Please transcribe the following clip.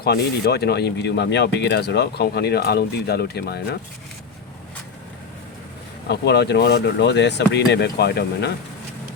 ခွာနည်းဒီတော့ကျွန်တော်အရင်ဗီဒီယိုမှာမြောက်ပေးခဲ့တာဆိုတော့ခေါင်ခွာနည်းတော့အားလုံးသိသားလို့ထင်ပါတယ်နော်။အခုကတော့ကျွန်တော်ကတော့လောဆယ် spray နဲ့ပဲခွာရတော့မယ်နော်။